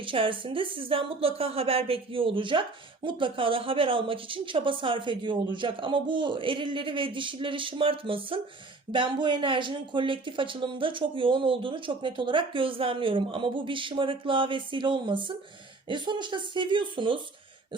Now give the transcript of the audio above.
İçerisinde sizden mutlaka haber bekliyor olacak. Mutlaka da haber almak için çaba sarf ediyor olacak. Ama bu erilleri ve dişilleri şımartmasın. Ben bu enerjinin kolektif açılımda çok yoğun olduğunu çok net olarak gözlemliyorum. Ama bu bir şımarıklığa vesile olmasın. Sonuçta seviyorsunuz.